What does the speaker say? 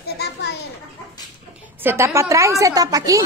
Se tapa él. Se tapa atrás y se tapa aquí.